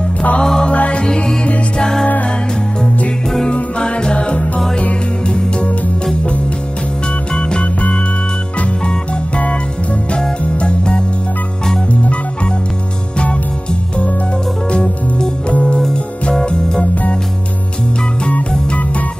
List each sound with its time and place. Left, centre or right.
0.7 s music: left
1.0 s music: left
3.8 s music: left
7.3 s music: left
10.6 s music: left
14.7 s music: left
16.4 s music: left